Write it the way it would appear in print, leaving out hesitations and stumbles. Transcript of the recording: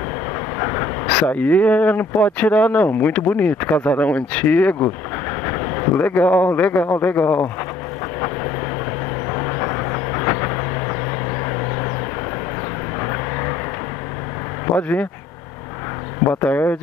Isso aí não pode tirar não, muito bonito, casarão antigo. Legal, legal, legal. Pode vir. Boa tarde.